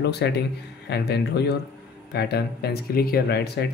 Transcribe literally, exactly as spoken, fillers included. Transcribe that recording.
Block setting and then draw your pattern. Then click here right side.